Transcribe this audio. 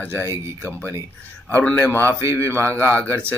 जाएगी कंपनी। और उन्हें माफ़ी भी मांगा, अगरचे।